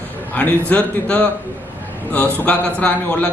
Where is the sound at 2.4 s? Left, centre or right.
Centre.